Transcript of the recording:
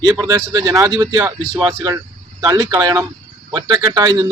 ഈ പ്രദേശത്തെ ജനാധിപത്യ വിശ്വാസികൾ തള്ളിക്കളയണം. ഒറ്റക്കെട്ടായി നിന്ന്.